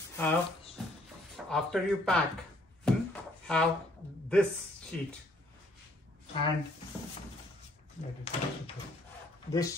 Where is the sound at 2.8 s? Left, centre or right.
Centre.